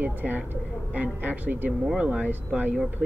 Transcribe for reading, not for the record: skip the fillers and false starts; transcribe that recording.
Attacked and actually demoralized by your police.